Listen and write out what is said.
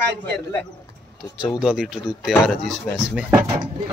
तो 14 लीटर दूध तैयार है जी इस भैंस में।